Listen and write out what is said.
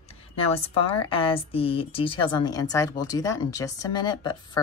Now, as far as the details on the inside, we'll do that in just a minute, but